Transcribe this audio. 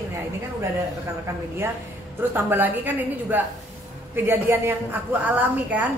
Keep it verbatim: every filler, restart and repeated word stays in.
Ya ini kan udah ada rekan-rekan media, terus tambah lagi kan ini juga kejadian yang aku alami kan.